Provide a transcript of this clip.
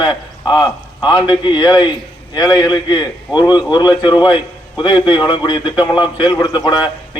ஆண்டுக்கு ஏழைகளுக்கு 1 லட்சம் ரூபாய் உதவித்தொகை வழங்கக்கூடிய திட்டமெல்லாம் செயல்படுத்தப்பட.